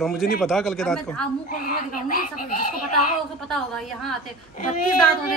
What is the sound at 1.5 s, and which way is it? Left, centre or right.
Speech, left.